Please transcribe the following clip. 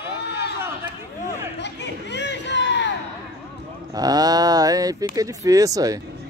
Ah, aí fica difícil aí.